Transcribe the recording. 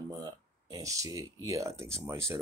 And shit. Yeah, I think somebody said.